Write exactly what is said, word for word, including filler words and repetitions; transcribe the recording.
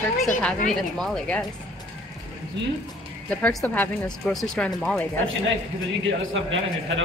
Perks of having it in the mall, I guess. Hmm? The perks of having a grocery store in the mall, I guess. Actually nice because then you can get other stuff done and then head out.